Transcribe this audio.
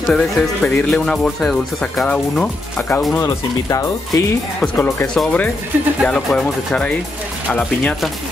Ustedes es pedirle una bolsa de dulces a cada uno de los invitados, y pues con lo que sobre ya lo podemos echar ahí a la piñata.